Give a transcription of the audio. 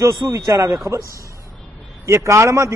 જો શું વિચાર આવે ખબર? એ કાળમાં.